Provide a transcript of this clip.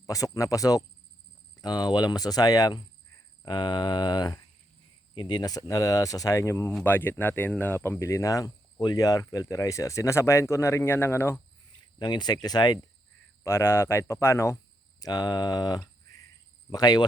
Pasok na pasok, walang masasayang, hindi nasasayang yung budget natin na pambili ng foliar fertilizer. Sinasabayan ko na rin yan ng insecticide para kahit papano makaiwas.